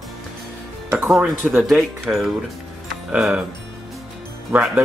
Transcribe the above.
According to the date code, right there.